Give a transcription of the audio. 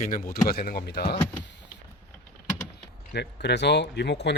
있는 모드가 되는 겁니다. 네, 그래서 리모컨.